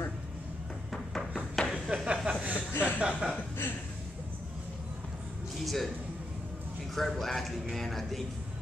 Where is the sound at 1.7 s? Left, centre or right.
Centre.